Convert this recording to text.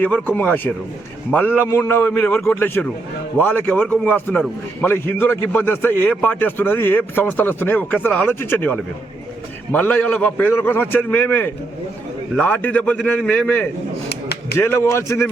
ఎవరు కొమ్ము కాసారు? మళ్ళా మూడు మీరు ఎవరు కోట్లేసారు? వాళ్ళకి ఎవరు కొమ్ము కాస్తున్నారు? మళ్ళీ హిందువులకు ఇబ్బంది వస్తే ఏ పార్టీ వస్తున్నది, ఏ సంస్థలు వస్తున్నాయి, ఒక్కసారి ఆలోచించండి వాళ్ళు. మీరు మళ్ళీ ఇవాళ పేదల కోసం వచ్చేది మేమే, లాఠీ దెబ్బలు తినేది మేమే, జైల్లో పోవాల్సింది.